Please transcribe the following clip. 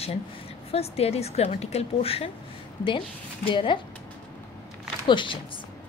First there is grammatical portion, then there are questions.